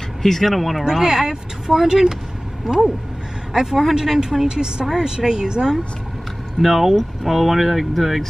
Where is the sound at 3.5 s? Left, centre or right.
Centre.